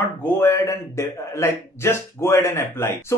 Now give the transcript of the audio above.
Go ahead and just go ahead and apply. So